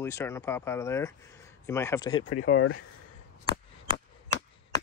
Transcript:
Starting to pop out of there. You might have to hit pretty hard.